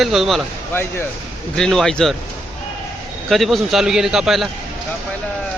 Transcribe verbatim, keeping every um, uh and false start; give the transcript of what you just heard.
का तुम्हाला? वायजर. ग्रीन वायझर. कधीपासून चालू केली कापायला? कापायला.